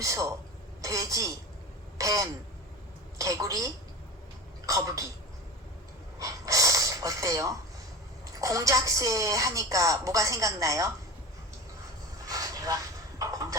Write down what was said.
소, 돼지, 뱀, 개구리, 거북이. 어때요? 공작새 하니까 뭐가 생각나요? 대화.